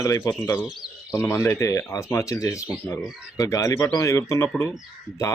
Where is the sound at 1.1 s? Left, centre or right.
Left.